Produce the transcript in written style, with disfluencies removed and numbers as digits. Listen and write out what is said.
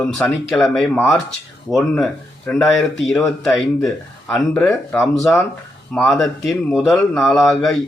சனிக்கிழமை மார்ச் 1, 2025 அன்று ரம்ஜான் மாதத்தின் முதல் நாளாக.